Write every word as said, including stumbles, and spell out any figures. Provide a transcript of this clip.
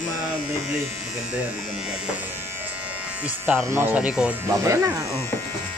May blade. Maganda yan. Hindi na magaganda yan. Star, no, sa likod. Ayan na, oh.